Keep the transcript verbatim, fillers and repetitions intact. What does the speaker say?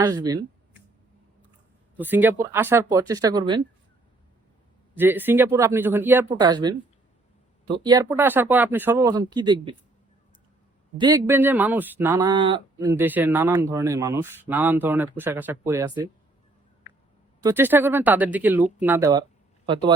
আসবেন, তো সিঙ্গাপুর আসার পর চেষ্টা করবেন যে সিঙ্গাপুর আপনি যখন এয়ারপোর্টে আসবেন, তো এয়ারপোর্টে আসার পর আপনি সর্বপ্রথম কি দেখবেন? দেখবেন যে মানুষ নানা দেশের নানান ধরনের মানুষ নানান ধরনের পোশাক আশাক পরে আছে। তো চেষ্টা করবেন তাদের দিকে লুক না দেওয়ার, হয়তো।